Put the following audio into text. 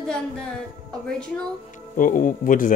Than the original. What does